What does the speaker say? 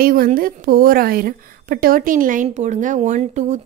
வந்து 4 ஆயிரும். இப்போ 13 லைன் போடுங்க. 1 2.